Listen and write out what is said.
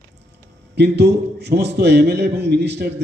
কিন্তু সমস্ত এমএলএ এবং মিনিস্টারদের।